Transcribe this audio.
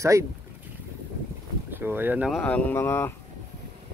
Side. So ayan na nga ang mga.